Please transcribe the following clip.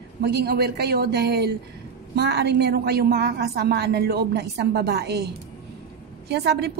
Maging aware kayo dahil maaaring meron kayong makakasamaan ng loob ng isang babae. Kaya sabi rin po